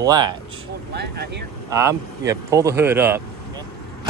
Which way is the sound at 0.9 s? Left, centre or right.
Right.